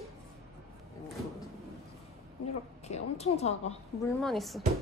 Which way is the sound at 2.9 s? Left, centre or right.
Left.